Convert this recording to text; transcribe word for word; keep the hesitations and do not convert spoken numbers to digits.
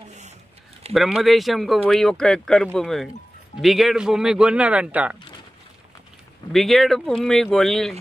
బ్రహ్మదేశంకు పోయి ఒక ఎక్కరు భూమి బిగేడు భూమి కొన్నారంట. బిగేడు భూమి గొల్.